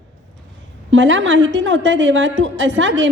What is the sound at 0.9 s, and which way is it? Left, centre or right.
A woman's voice, right.